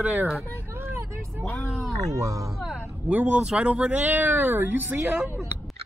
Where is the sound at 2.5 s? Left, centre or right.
Centre.